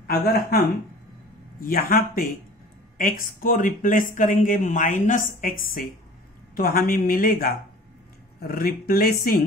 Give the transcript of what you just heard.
अगर हम यहां पे x को रिप्लेस करेंगे माइनस x से तो हमें मिलेगा रिप्लेसिंग।